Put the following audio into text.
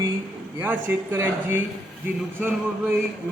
या शेतकऱ्यांची जी नुकसान भरपाई.